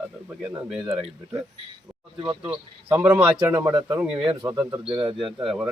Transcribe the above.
ಅದ್ರ ಬಗ್ಗೆ ನಾನು ಬೇಜಾರಾಗಿದ್ಬಿಟ್ರೆ ಇವತ್ತು ಸಂಭ್ರಮ ಆಚರಣೆ ಮಾಡತ್ತಾರ. ನೀವೇನು ಸ್ವತಂತ್ರ ದಿನ ಅಂತ.